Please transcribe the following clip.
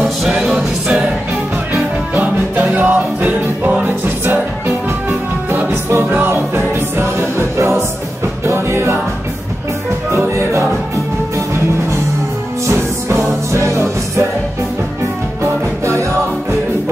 Czego dziś chcę, pamiętaj o tym, polecić chcę. Tobie z powrotem, zrobię wprost do nieba, do nieba. Wszystko, czego dziś chcę, pamiętaj o tym.